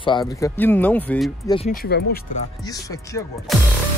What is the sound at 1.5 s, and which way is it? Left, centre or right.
Speech, centre.